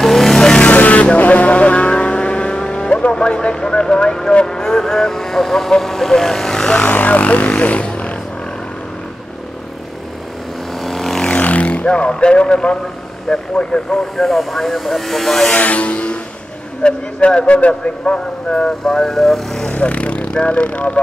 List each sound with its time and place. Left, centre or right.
0.0 s vehicle: centre
0.5 s vehicle: left; by 6.7 s centre
6.9 s music: left
10.8 s vehicle: centre
11.4 s vehicle: left
13.3 s a man's voice: left
14.1 s speech: centre
15.5 s a sound: left
16.8 s a man's voice: left
18.9 s speech: centre
19.7 s speech: left